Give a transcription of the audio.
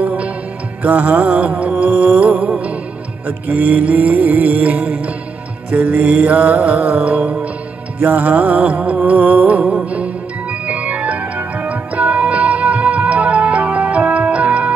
कहाँ हो अकेले चले आओ जहाँ हो।